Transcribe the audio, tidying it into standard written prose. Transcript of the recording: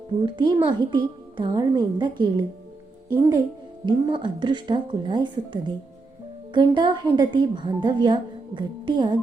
ಪೂರ್ತಿ ಮಾಹಿತಿ ತಾಳ್ಮೆಯಿಂದ ಕೇಳಿ. ಹಿಂದೆ ನಿಮ್ಮ ಅದೃಷ್ಟ ಕುಲಾಯಿಸುತ್ತದೆ. ಗಂಡ ಹೆಂಡತಿ ಬಾಂಧವ್ಯ ಗಟ್ಟಿಯಾಗಿ.